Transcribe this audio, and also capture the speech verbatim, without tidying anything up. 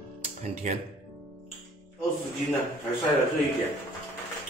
很甜。二十斤呢，还晒了这一点。